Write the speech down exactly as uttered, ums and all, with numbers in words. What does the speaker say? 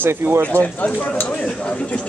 Say a few words, bro.